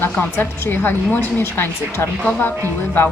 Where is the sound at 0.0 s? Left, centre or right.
Left.